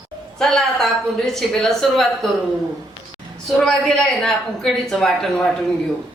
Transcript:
चला आता आपण रेसिपीला सुरुवात करू. सुरुवातीला आहे ना आपण कढीचं वाटण वाटून घेऊ.